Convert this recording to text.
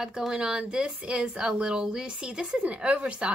Going on. This is a little Lucy. This is an oversized.